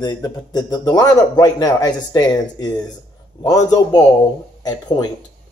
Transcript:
The lineup right now, as it stands, is Lonzo Ball at point.